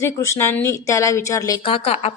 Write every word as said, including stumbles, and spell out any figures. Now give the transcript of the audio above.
श्रीकृष्णांनी त्याला विचारले, काका.